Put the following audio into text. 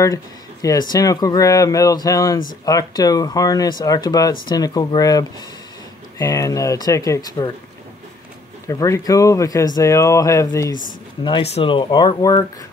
He has Tentacle Grab, Metal Talons, Octo Harness, Octobots, Tentacle Grab, and Tech Expert. They're pretty cool because they all have these nice little artwork.